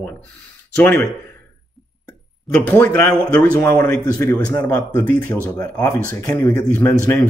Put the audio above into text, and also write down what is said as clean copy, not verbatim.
So anyway, the point that the reason why I want to make this video is not about the details of that. Obviously, I can't even get these men's names.